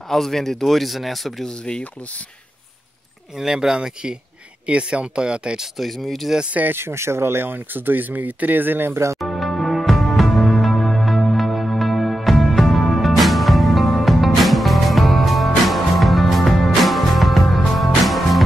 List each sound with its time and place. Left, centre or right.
0.1 s speech: centre
1.5 s speech: centre
3.3 s speech: centre
5.8 s speech: centre
6.5 s speech: right
6.8 s speech: right
9.2 s music: centre